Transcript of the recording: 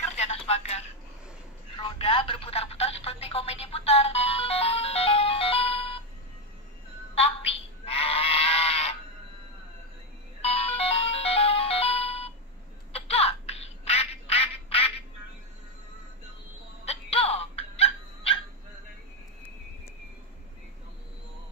Di atas pagar. Roda berputar-putar seperti komedi putar. Sapi. The ducks. The dog.